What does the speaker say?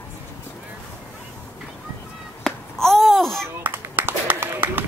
Oh!